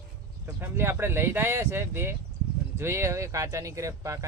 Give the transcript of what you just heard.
તો ફેમિલી, આપણે લઈ આવ્યા છે બે, પણ જોઈએ હવે કાચા નીકળે પાકા.